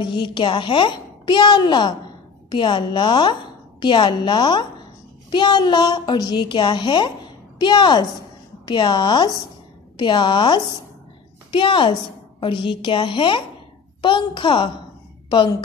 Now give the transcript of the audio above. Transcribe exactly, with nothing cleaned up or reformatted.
ये क्या है? प्याला, प्याला, प्याला, प्याला। और ये क्या है? प्याज, प्याज, प्याज, प्याज। और ये क्या है? पंखा, पंखा।